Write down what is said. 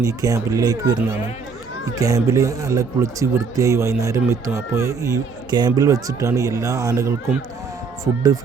ഈ ക്യാമ്പിലേക്ക് വരുന്നതാണ്. ഈ ക്യാമ്പിൽ നല്ല കുളിച്ച് വൃത്തിയായി വൈകുന്നേരം എത്തും. അപ്പോൾ ഈ ക്യാമ്പിൽ വെച്ചിട്ടാണ് എല്ലാ ആനകൾക്കും ഫുഡ്.